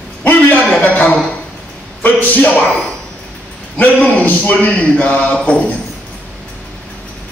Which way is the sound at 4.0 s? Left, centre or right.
Left.